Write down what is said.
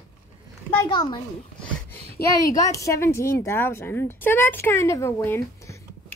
But I got money. Yeah, you got 17,000. So that's kind of a win.